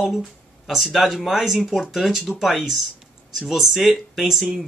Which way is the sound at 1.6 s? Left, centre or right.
Centre.